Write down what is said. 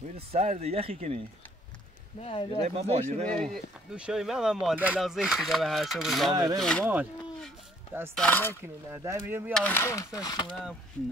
وین سرد یخی کنی. نه. یه مال، یه دوشای من مال لا زشت ده به هر شو. نه، ره مال. دست در نکنی، نه در می‌ره می آسان سر.